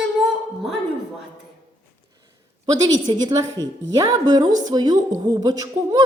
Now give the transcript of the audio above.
Малювати. Подивіться, дітлахи, я беру свою губочку.